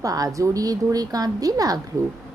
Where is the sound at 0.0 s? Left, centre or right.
Right.